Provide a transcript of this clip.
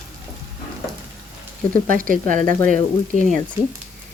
চতুর্পাশটা একটু আলাদা করে উল্টিয়ে নিয়েছি।